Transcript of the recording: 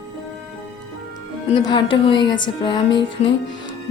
আমাদের ভাতটা হয়ে গেছে প্রায়। আমি এখানে।